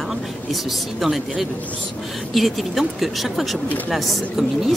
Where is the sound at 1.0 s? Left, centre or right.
Centre.